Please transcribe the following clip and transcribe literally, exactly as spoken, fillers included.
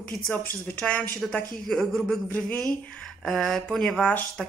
Póki co przyzwyczajam się do takich grubych brwi, ponieważ tak